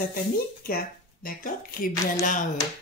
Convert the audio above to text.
Satanique, d'accord, qui est bien là.